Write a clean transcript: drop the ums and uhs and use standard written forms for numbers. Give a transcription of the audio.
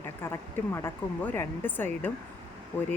Correct മടക്കുമ്പോൾ രണ്ട് സൈഡും ഒരേ.